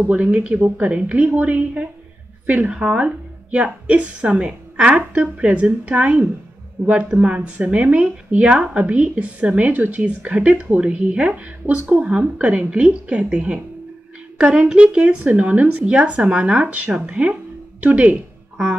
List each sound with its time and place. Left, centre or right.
0.0 s a woman's voice: right